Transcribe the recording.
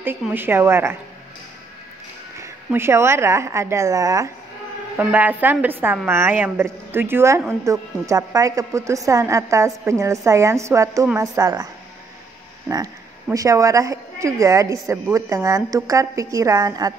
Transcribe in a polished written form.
Musyawarah. Musyawarah adalah pembahasan bersama yang bertujuan untuk mencapai keputusan atas penyelesaian suatu masalah. Nah, musyawarah juga disebut dengan tukar pikiran.